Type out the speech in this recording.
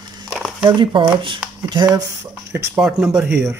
Every part, it have its part number here.